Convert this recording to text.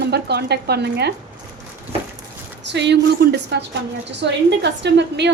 Number contact பண்ணுங்கள். So இவங்களுக்கும் dispatch பண்ணியாச்சு. ஸோ ரெண்டு கஸ்டமருக்குமே.